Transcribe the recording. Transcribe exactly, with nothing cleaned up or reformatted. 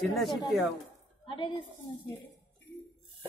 చిన్న సిటీ. అటే తీసుకున్నా.